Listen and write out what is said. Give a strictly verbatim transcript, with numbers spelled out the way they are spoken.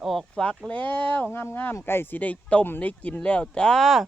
ออกฝักแล้วงามๆใกล้สิได้ต้มได้กินแล้วจ้า